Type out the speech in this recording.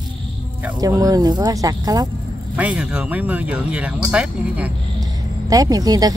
Trong mương này có sặc cá lóc. Mấy thường thường mấy mương vườn gì là không có tép như thế nhà. Tép nhiều khi người ta.